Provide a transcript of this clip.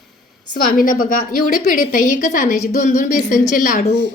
स्वामींना बघा एवढे पेढे ताई एकच आणायचे, दोन दोन बेसनचे लाडू.